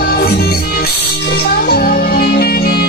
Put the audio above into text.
Remix.